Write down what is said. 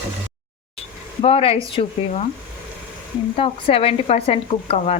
Rice చూపివా? ఎంత ఒక 70% cook అవ్వాలి.